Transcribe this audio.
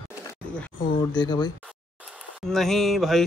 ठीक है, और देखें भाई, नहीं भाई।